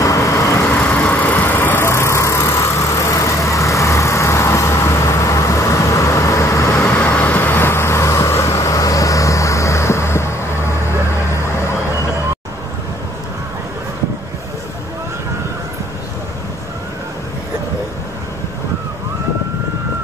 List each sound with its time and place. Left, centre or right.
0.0 s vehicle: left
0.7 s vehicle: centre; by 6.9 s left
7.1 s vehicle: left